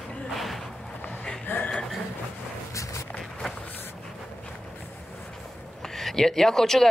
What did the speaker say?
Ja hoću da